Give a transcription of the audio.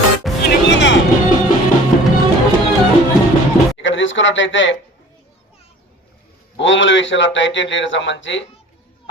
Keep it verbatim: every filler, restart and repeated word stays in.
ఇక్కడ తీసుకున్నట్లయితే భూముల విషయంలో టైటిల్ డీడ్ సంబంధించి.